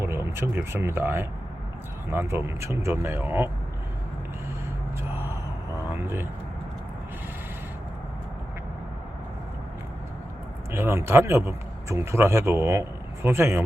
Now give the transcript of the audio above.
엄청 깊습니다. 난조 엄청 좋네요. 자, 완전히 이런 단엽 중투라 해도 손생이.